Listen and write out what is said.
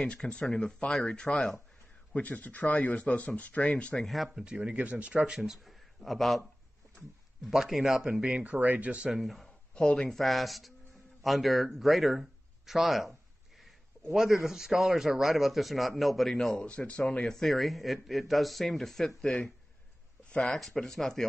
Concerning the fiery trial, which is to try you as though some strange thing happened to you. And he gives instructions about bucking up and being courageous and holding fast under greater trial. Whether the scholars are right about this or not, nobody knows. It's only a theory. It does seem to fit the facts, but it's not the